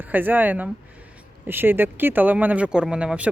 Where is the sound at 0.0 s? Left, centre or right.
Centre.